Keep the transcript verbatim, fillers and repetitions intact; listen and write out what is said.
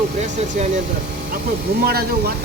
Pressure છે આની અંદર. આખું ધુમાડા જેવું વાતાવરણ.